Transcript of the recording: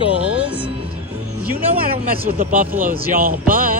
You know I don't mess with the buffaloes, y'all, but